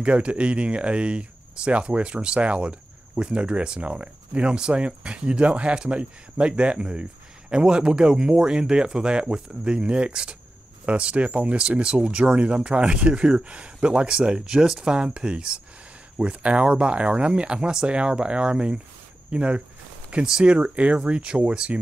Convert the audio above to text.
Go to eating a Southwestern salad with no dressing on it. You know what I'm saying? You don't have to make that move. And we'll go more in depth with that with the next step on this, in this little journey that I'm trying to give here. But like I say, just find peace with hour by hour. And I mean, when I say hour by hour, I mean, consider every choice you